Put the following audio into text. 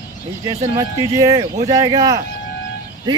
Hesitation मत कीजिए, हो जाएगा। ठीक।